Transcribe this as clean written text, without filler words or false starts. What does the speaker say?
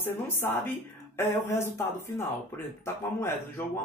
Você não sabe o resultado final. Por exemplo, tá com uma moeda, jogou uma